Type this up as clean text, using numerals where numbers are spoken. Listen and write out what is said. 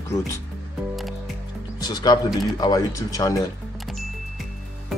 Growth. Subscribe to our YouTube channel.